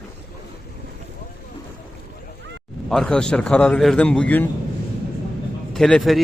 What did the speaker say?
Arkadaşlar karar verdim bugün. Teleferiği.